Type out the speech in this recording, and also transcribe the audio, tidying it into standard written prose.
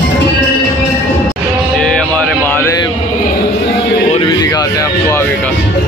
ये हमारे महादेव, और भी दिखाते हैं आपको आगे का।